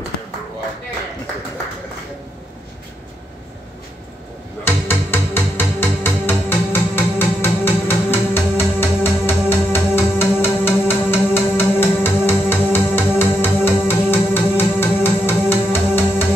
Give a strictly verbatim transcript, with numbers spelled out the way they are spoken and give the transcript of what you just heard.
Here for a while. Very nice.